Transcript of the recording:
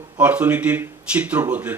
অর্থনীতির চিত্র বদলে।